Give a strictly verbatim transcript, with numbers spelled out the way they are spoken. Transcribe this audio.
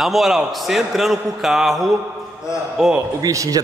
Na moral, você entrando com o carro, ó, o bichinho já